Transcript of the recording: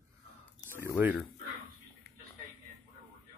See you later.